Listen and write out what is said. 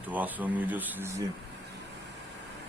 Motivasyon videosu izleyin.